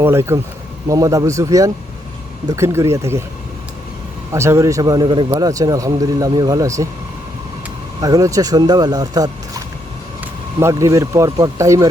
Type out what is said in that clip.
আলাইকুম, মোহাম্মদ আবু সুফিয়ান, দক্ষিণ কোরিয়া থেকে। আশা করি সবাই অনেক অনেক ভালো আছেন। আলহামদুলিল্লাহ, আমিও ভালো আছি। এখন হচ্ছে সন্ধ্যাবেলা, অর্থাৎ মাগরিবের পর পর টাইম।